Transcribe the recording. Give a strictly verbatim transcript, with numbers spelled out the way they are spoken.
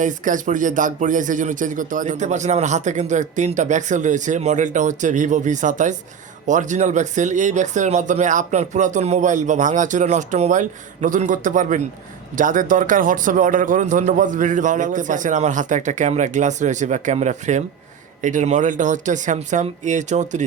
Scratch পড়ে যায়, দাগ পড়ে যায়, সেই জন্য চেঞ্জ করতে হয়। দেখতে পাচ্ছেন আমার হাতে কিন্তু এক তিনটা ব্যাকসেল রয়েছে। মডেলটা হচ্ছে ভিভো ভি সাতাইশ, original back shell. এই ব্যাকসেলের মাধ্যমে আপনার পুরাতন মোবাইল বা ভাঙাচোরা নষ্ট মোবাইল নতুন করতে পারবেন। যাদের দরকার হোয়াটসঅ্যাপে অর্ডার করুন। ধন্যবাদ, ভিডিওটি ভালো লাগতে পারছেন আমার হাতে একটা ক্যামেরা গ্লাস রয়েছে বা ক্যামেরা ফ্রেম। এটার মডেলটা হচ্ছে স্যামসাং এ চৌত্রিশ।